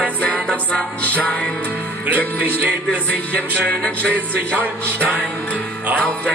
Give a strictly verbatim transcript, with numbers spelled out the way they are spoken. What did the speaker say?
Land of Sunshine. Glücklich lebt es sich im schönen Schleswig-Holstein. Auf der